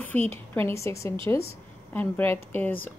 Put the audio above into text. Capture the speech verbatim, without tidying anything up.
Feet twenty-six inches and breadth is